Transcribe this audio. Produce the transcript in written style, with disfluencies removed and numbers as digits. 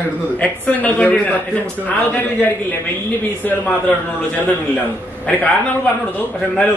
ഇടുന്നത്. എക്സ് നിങ്ങൾക്ക് വേണ്ടിയിട്ടാണ്. ആൾക്കാർ വിചാരിക്കില്ലേ വലിയ പീസുകൾ മാത്രമേ ഇടുന്നുള്ളൂ, ചെറുതിടില്ല. അതിന് കാരണം നമ്മൾ പറഞ്ഞു കൊടുത്തു. പക്ഷെ എന്നാലും.